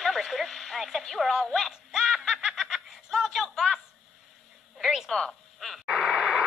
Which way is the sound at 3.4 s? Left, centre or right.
Centre.